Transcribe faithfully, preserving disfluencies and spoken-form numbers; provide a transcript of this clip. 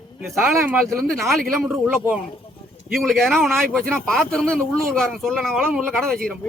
இந்த சாலையம்பாளையத்துலேருந்து நாலு கிலோமீட்டர் உள்ளே போகணும். இவங்களுக்கு எதனா ஒன்று ஆகி போச்சுன்னா பார்த்துருந்து இந்த உள்ளூர்காரங்க சொல்ல, நான் வளம் உள்ள கடை வச்சுக்கிறேன்.